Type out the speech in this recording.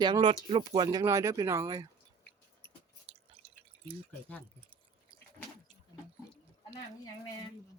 สียงรถรบกวนจักหน่อยเด้อพี่น้องเอ้ย นี่ไก่ทาง อันนั้นมีหยังแน่